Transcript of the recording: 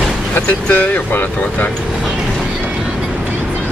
Hát itt jobban letolták.